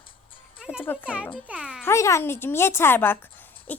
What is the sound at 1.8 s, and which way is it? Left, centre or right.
Speech, centre.